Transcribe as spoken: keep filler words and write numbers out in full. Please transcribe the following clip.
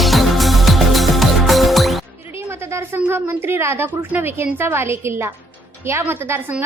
शिर्डी मतदारसंघ मंत्री राधाकृष्ण विखेंचा बालेकिल्ला. या मतदारसंघात.